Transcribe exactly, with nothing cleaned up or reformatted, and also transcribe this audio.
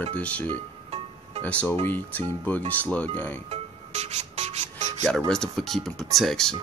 At this shit. S O E, Team Boogie, Slug Gang. Got arrested for keeping protection.